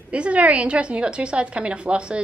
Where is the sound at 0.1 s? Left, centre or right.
Right.